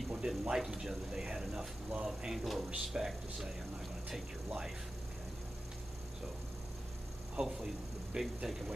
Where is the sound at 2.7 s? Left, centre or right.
Centre.